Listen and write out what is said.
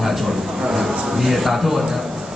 ชาชน มีอัตราโทษนะ